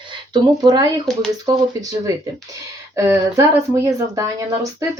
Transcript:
Тому пора їх обов'язково підживити. Зараз моє завдання наростити.